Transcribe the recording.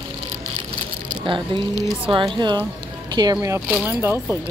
Got these right here. Caramel filling. Those look good.